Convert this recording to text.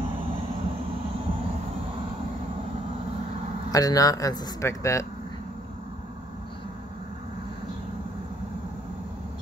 I did not suspect that.